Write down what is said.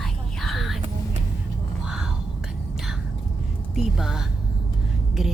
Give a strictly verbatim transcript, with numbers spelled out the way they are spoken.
Ayan. Wow, ganda. Diba?